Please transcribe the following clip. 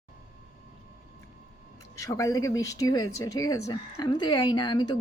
সকাল থেকে বৃষ্টি হয়েছে, ঠিক আছে, আমি তো যাই না, আমি তো।